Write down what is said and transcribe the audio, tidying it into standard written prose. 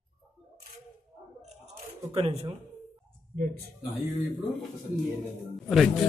ఒక్క నిమిషం. రైట్. ఇప్పుడు రైట్.